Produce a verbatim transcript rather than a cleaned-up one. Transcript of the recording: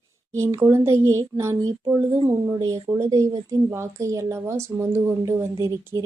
என் குழந்தையே, நான் இப்பொழுதும் உன்னுடைய குலதெய்வத்தின் வாக்கை அல்லவா சுமந்து கொண்டு வந்திருக்கிறேன்.